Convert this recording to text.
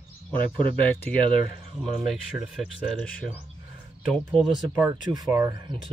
When I put it back together, I'm going to make sure to fix that issue. Don't pull this apart too far.